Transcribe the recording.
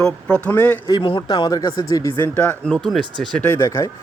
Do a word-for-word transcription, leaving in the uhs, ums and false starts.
তো প্রথমে এই মুহূর্তে আমাদের কাছে যে ডিজাইনটা নতুন এসছে সেটাই দেখায়।